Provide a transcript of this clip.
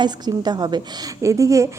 আইসক্রিমটা হবে। এদিকে।